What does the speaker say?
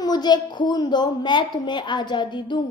मुझे खून दो, मैं तुम्हें आजादी दूं।